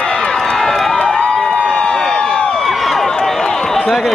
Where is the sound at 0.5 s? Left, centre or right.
Centre.